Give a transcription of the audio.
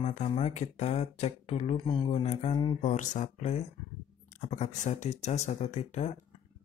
Pertama-tama kita cek dulu menggunakan power supply, apakah bisa dicas atau tidak.